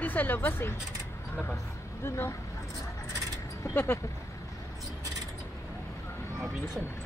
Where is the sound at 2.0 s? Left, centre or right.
Left.